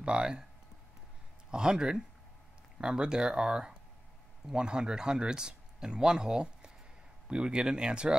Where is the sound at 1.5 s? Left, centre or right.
Centre.